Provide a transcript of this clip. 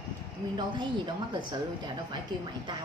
Nguyên đâu thấy gì đâu mất lịch sự đâu trời, đâu phải kêu mày tao.